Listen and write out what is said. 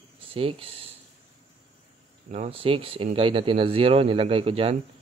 6, no? 6, in guide natin na 0, nilagay ko dyan.